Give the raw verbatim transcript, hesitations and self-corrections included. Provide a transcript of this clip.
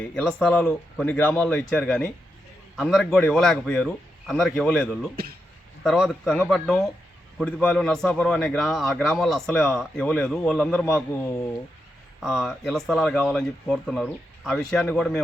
ఇళ్ల స్థలాలు కొన్ని గ్రామాల్లో ఇచ్చారు కానీ అందరికి కూడా ఇవ్వలేకపోయారు, అందరికి ఇవ్వలేదు వాళ్ళు. తర్వాత కంగపట్నం, కుడితిపాలెం, నర్సాపురం అనే గ్రా ఆ గ్రామాల్లో అసలు ఇవ్వలేదు. వాళ్ళందరూ మాకు ఇళ్ల స్థలాలు కావాలని చెప్పి కోరుతున్నారు. ఆ విషయాన్ని కూడా మేము.